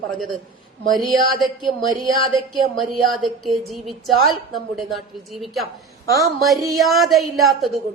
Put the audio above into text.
പറഞ്ഞത്. മര്യാദയ്ക്ക് മര്യാദയ്ക്ക് മര്യാദയ്ക്ക് ജീവിച്ചാൽ നമ്മുടെ നാട്ടിൽ ജീവിക്കാം. ആ മര്യാദയില്ലാത്തത് കൊണ്ട്.